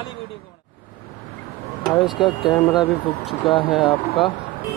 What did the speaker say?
और इसका कैमरा भी फूक चुका है आपका।